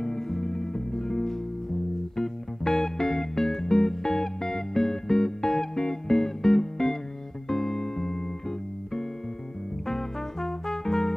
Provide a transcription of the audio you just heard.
(no speech)